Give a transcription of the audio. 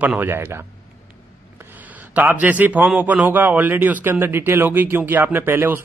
हो जाएगा। तो आप जैसे ही फॉर्म ओपन होगा ऑलरेडी उसके अंदर डिटेल होगी, क्योंकि आपने पहले उस